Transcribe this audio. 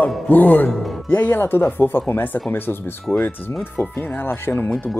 E aí ela toda fofa começa a comer seus biscoitos, muito fofinha, né? Ela achando muito